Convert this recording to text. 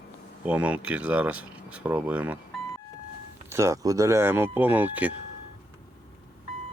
Помилки зараз спробуємо. Так, видаляємо помилки.